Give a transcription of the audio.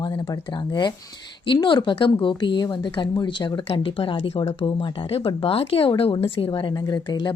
சமாதானப்படுத்துகிறாங்க. இன்னொரு பக்கம் கோபியே வந்து கண்முழிச்சா கூட கண்டிப்பாக ராதிகாவோட போக மாட்டார். பட் பாக்கியாவோட ஒன்று சேருவார் என்னங்கிறது தெரியல.